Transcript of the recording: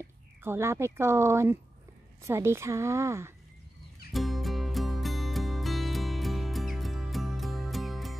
ขอลาไปก่อน สวัสดีค่ะ